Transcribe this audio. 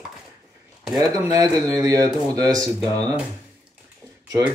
Jednom nedeljno ili jednom u 10 dana čovjek.